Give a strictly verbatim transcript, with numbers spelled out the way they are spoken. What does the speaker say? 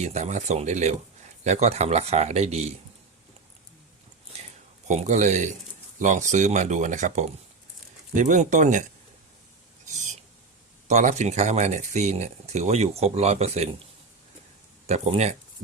นสามารถส่งได้เร็ว แล้วก็ทำราคาได้ดี ผมก็เลยลองซื้อมาดูนะครับผม ในเบื้องต้นเนี่ย ตอนรับสินค้ามาเนี่ยซีลเนี่ยถือว่าอยู่ครบร้อยเปอร์เซ็นต์แต่ผมเนี่ย